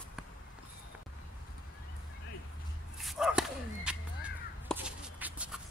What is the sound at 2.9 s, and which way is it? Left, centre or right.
Bow-wow, centre.